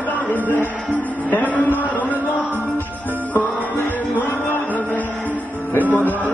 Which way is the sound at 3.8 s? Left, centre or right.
Left.